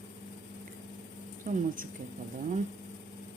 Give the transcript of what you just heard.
Tomurcuk yapalım.